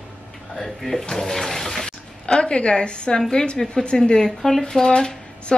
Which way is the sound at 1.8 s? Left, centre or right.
Left.